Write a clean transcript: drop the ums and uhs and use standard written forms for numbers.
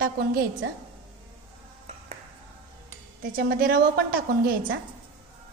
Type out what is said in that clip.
टाकून घ्यायचं. त्याच्यामध्ये रवा पण टाकून घ्यायचा.